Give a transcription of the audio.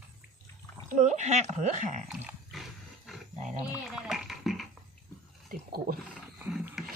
เบิ่งหะเผือขา ได้แล้ว นี่ได้แล้ว ติดกู